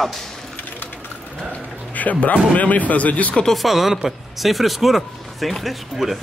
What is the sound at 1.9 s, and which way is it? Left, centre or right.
Speech, left.